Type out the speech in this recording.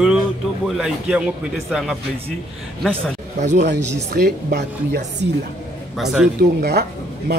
Tobola ike yango mpenza esalanga plaisir na Bazoenregistre bato ya Sila, bazotonga.